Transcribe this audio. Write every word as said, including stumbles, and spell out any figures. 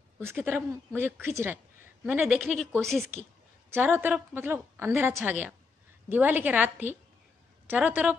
उसकी तरफ मुझे खींच रहा है। मैंने देखने की कोशिश की, चारों तरफ मतलब अंधेरा छा गया। दिवाली की रात थी, चारों तरफ।